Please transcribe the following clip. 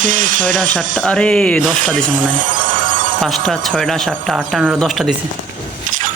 6টা 7টা, আরে 10টা দিছে মনে হয়। 5টা 6টা 7টা 8টা 9টা 10টা দিছে।